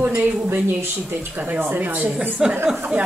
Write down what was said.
Nejhubenější teďka, tak se Jo, my všichni jsme, já.